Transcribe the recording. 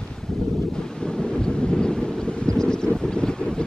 (no speech)